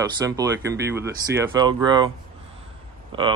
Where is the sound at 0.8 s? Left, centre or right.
Centre.